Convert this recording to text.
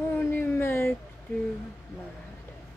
Only make you mad.